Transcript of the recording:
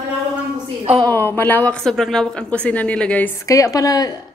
Malawak ang kusina. Oo, malawak, sobrang lawak ang kusina nila, guys. Kaya pala.